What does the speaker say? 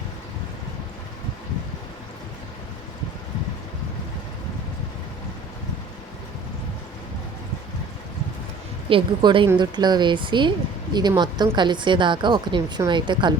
Egg కూడా ఇందుట్లో వేసి ఇది మొత్తం కలిసేదాకా ఒక నిమిషం అయితే కలుపు.